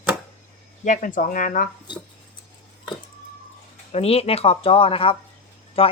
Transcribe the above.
แยกเป็น 2 งานเนาะ ตัวนี้ในขอบจอนะครับ จอ